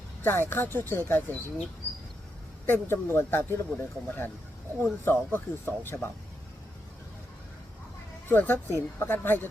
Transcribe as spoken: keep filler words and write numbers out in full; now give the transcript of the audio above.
จ่ายค่าชดเชยการเสียชีวิต เต็มจำนวนตามที่ระบุในกรมธรรม์คูณ สอง ก็คือ สอง ฉบับ ส่วนทรัพย์สินประกันภัยจะ